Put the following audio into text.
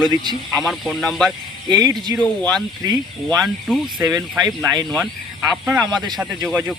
দিচ্ছি, আমার phone number 8013127591। আপনারা আমাদের সাথে যোগাযোগ।